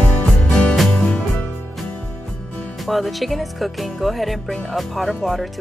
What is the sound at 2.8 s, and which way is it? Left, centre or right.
Speech, centre.